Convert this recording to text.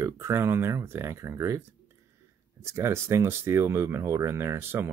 Crown on there with the anchor engraved. It's got a stainless steel movement holder in there somewhere.